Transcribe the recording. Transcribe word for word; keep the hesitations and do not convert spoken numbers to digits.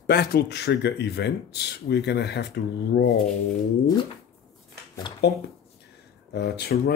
Battle trigger event. We're going to have to roll. Bump. Uh, terrain.